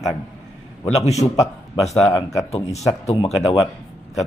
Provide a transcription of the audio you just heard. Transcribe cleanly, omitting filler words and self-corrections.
Wala ko'y supak basta ang katong insaktong makadawat.